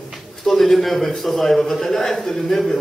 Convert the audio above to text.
Хто не лінивий, все зайве видаляє, хто лінивий,